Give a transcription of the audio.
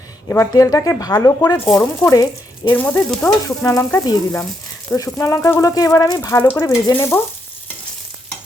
এবার তেলটাকে ভালো করে গরম করে এর মধ্যে দুটো শুকনো লঙ্কা দিয়ে দিলাম। তো শুকনো লঙ্কাগুলোকে এবার আমি ভালো করে ভেজে নেব।